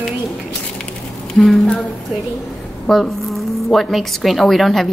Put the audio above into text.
Green crystal. That'll be pretty. Well, what makes green? Oh, we don't have